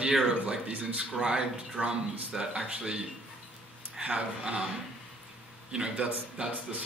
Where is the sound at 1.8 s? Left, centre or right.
Right.